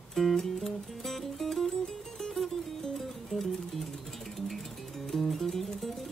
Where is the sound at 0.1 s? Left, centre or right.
Centre.